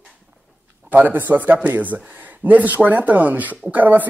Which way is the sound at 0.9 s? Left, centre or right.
Right.